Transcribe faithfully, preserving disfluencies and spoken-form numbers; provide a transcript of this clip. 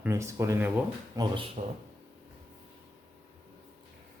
Mix করে নেব অবশ্য।